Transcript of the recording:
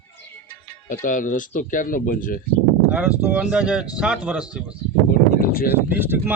અત્યારે રસ્તો ક્યારનો બંધ છે? આ રસ્તો અંદાજે 7 વર્ષથી. કોણ છે? ડિસ્ટ્રિક્ટમાં.